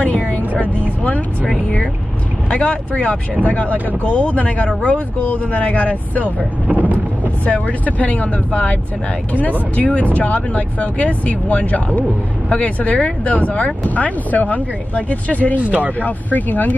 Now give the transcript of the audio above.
Earrings are these ones right here. I got three options. I got like a gold, then I got a rose gold, and then I got a silver. So we're just depending on the vibe tonight. Can this do its job and like focus? You have one job. Ooh. Okay, so there those are. I'm so hungry. Like it's just hitting me how freaking hungry.